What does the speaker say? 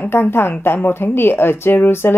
Căng thẳng tại một thánh địa ở Jerusalem.